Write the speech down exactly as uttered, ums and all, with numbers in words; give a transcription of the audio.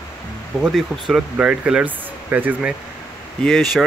बहुत ही खूबसूरत bright colours patches में। ये शर्ट।